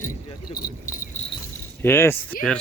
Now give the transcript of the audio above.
Jest.